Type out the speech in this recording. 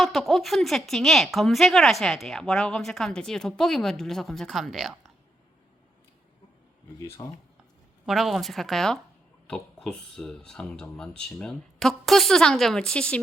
카카오톡 오픈 채팅에 검색을 하셔야 돼요. 뭐라고 검색하면 되지? 돋보기 모양 눌러서 검색하면 돼요. 여기서 뭐라고 검색할까요? 덕후스 상점만 치면 덕후스 상점을 치시면.